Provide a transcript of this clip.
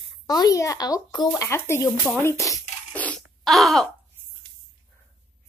Oh yeah, I'll go after you, Bonnie. Ow!